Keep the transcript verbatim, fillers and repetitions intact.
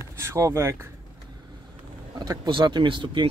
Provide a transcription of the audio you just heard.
Schowek. A tak poza tym jest to piękne.